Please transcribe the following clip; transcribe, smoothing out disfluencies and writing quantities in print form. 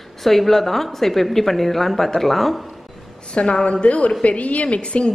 So இவ்வளோ தான். So இப்போ எப்படி பண்ணிடலான்னு பார்த்துடலாம். ஸோ நான் வந்து ஒரு பெரிய மிக்சிங்